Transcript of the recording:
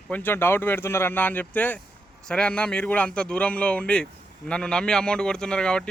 కొంచెం డౌట్ పెడుతున్నారు అన్న అని చెప్తే, సరే అన్న మీరు కూడా అంత దూరంలో ఉండి నన్ను నమ్మి అమౌంట్ కొడుతున్నారు కాబట్టి.